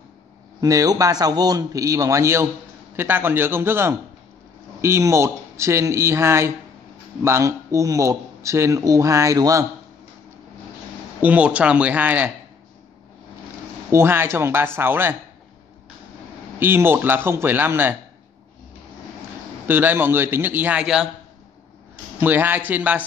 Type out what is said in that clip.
Nếu 36V thì I bằng bao nhiêu? Thế ta còn nhớ công thức không? I1 trên I2 bằng U1 trên U2 đúng không? U1 cho là 12 này, U2 cho bằng 36 này, I1 là 0,5 này. Từ đây mọi người tính được I2 chưa? 12 trên 36.